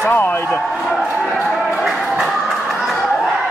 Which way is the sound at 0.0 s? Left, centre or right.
Left.